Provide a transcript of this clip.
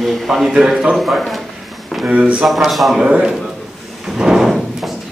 Pani dyrektor, tak? Zapraszamy.